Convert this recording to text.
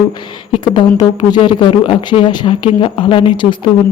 ఇక దాంతో పూజారి గారు అక్షయ షాకింగ్గా అలానే చూస్తూ.